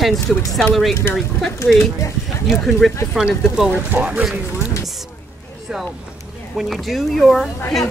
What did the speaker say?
Tends to accelerate very quickly, you can rip the front of the boat apart. So when you do your